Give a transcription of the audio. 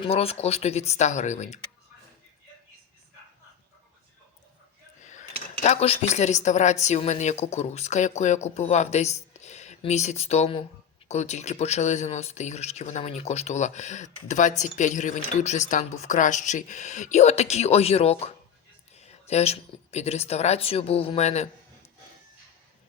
Мороз коштує від 100 гривень. Також після реставрації у мене є кукурузка, яку я купував десь місяць тому, коли тільки почали заносити іграшки, вона мені коштувала 25 гривень. Тут же стан був кращий. І отакий огірок. Теж під реставрацію був у мене.